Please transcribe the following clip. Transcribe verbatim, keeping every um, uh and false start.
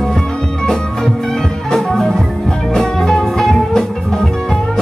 (no speech)